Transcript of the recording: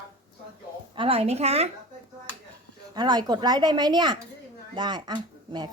อร่อยไหมคะ อร่อยกดไลค์ได้ไหมเนี่ย ได้อ่ะแหม